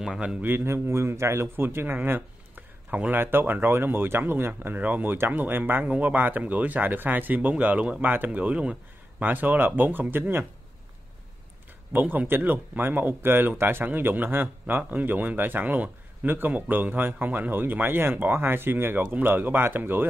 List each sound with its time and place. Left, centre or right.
0.0 s a man's voice: centre
0.4 s speech: right
11.9 s speech: right